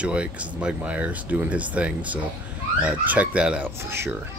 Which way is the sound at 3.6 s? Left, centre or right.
Right.